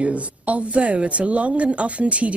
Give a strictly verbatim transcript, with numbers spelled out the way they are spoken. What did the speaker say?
Although it's a long and often tedious